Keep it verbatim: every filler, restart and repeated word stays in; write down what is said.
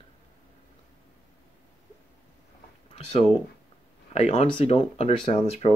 So I honestly don't understand this